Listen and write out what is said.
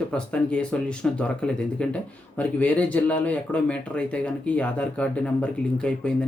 ప్రస్తుతానికి a solution దొరకలేదు. ఎందుకంటే వారికి వేరే జిల్లాలో ఎక్కడో మీటర్ అయితే కనుక ఈ ఆధార్ కార్డు నెంబర్కి లింక్ అయిపోయిందని.